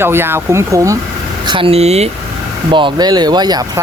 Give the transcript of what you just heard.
ยาวๆ คุ้มๆ คันนี้ บอกได้เลยว่าอย่าพลาด